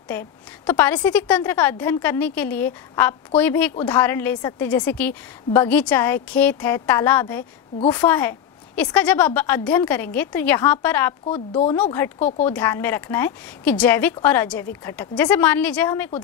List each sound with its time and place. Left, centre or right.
0.7 s a woman's voice: centre
11.2 s a woman's voice: left
11.7 s a woman's voice: centre
12.2 s a woman's voice: left
12.4 s a woman's voice: centre